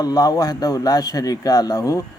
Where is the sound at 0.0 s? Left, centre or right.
Left.